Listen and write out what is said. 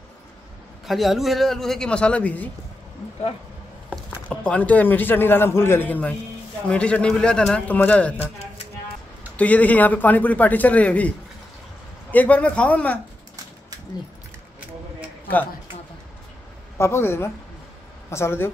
खाली आलू है कि मसाला भी है जी? अब पानी तो मीठी चटनी लाना भूल गया, लेकिन मैं मीठी चटनी भी ले आता ना तो मज़ा आ जाता। तो ये देखिए यहाँ पे पानी पूरी पार्टी चल रही है अभी। एक बार मैं खाऊँ मैं? का? पापा को दे दे, मैं मसाला दो।